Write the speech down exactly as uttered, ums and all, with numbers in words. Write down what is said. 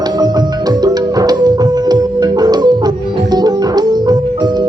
(no speech)